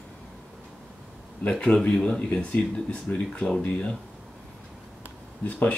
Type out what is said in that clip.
Lateral view, you can see it's really cloudy. This part.